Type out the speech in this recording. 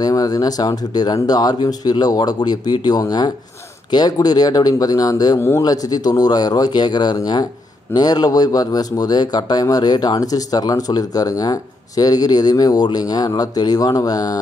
அதே மாதிரி பார்த்தீங்கன்னா 750 2 RPM ஸ்பீடில் ஓடக்கூடிய பிடிஓங்க. கேட்கக்கூடிய ரேட் அப்படின்னு பார்த்தீங்கன்னா வந்து 3,90,000 ரூபா கேட்குறாருங்க. நேரில் போய் பார்த்து பேசும்போது கட்டாயமாக ரேட்டு அனுசரித்து தரலான்னு சொல்லியிருக்காருங்க. சேரிகீர் எதுவுமே ஓடலைங்க. நல்லா தெளிவான.